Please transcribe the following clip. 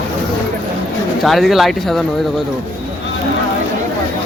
চারিদিকে লাইটে সাজানো, ওই দেখো, ওই দেখো।